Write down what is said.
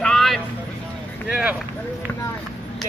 Time. Yeah.